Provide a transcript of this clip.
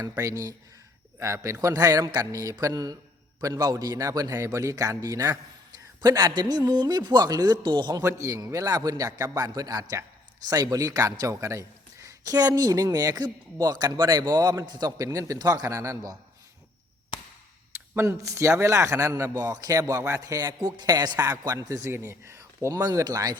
ไปนี่ เป็นคนไทยนำกันนี่ เพิ่นเว้าดีนะ เพิ่นให้บริการดีนะ เพิ่นอาจจะมีหมู่มีพวกหรือตัวของเพิ่นเอง เวลาเพิ่นอยากกลับบ้าน เพิ่นอาจจะใช้บริการเจ้าก็ได้ แค่นี้หนึ่งแหม คือบอกกันบ่ได้บ่ มันสิต้องเป็นเงินเป็นทองขนาดนั้นบ่ มันเสียเวลาขนาดนั้นนะบ่ แค่บอกว่าแทกุกแทซากวนซื่อๆ นี่ ผมมาเงือดหลาย